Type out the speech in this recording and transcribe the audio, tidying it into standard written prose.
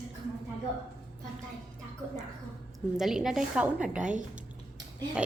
Kumatago. Patay. Takot na ako. Dali na day, kaon na day. Pero